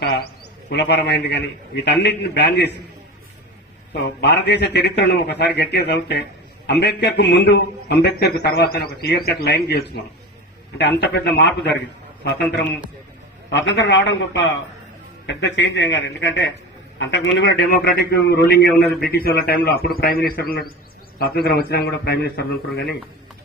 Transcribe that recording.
కులపరమైంది కానీ వీటన్నిటిని బ్యాన్ చేసి, సో భారతదేశ చరిత్రను ఒకసారి గట్టిగా చదివితే అంబేద్కర్ కు ముందు, అంబేద్కర్ కు తర్వాత ఒక clear cut line చేయొచ్చు మనం. అంటే అంత పెద్ద మార్పు జరిగింది. స్వాతంత్రం రావడం గొప్ప పెద్ద చేంజ్ ఏం కాదు. ఎందుకంటే అంతకుముందు కూడా డెమోక్రటిక్ రూలింగ్ ఉన్నది బ్రిటిష్ వాళ్ళ టైంలో. అప్పుడు ప్రైమ్ మినిస్టర్ ఉన్నాడు. స్వాతంత్రం వచ్చినా కూడా ప్రైమ్ మినిస్టర్ ఉంటారు. కానీ